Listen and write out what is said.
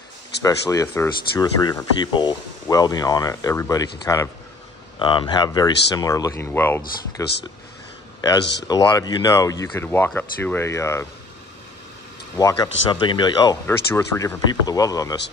Especially if there's two or three different people welding on it, everybody can kind of have very similar looking welds, because as a lot of you know, you could walk up to something and be like, oh, there's two or three different people that welded on this.